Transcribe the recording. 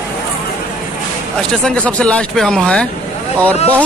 Station के सबसे last पे हम हैं और बहुत।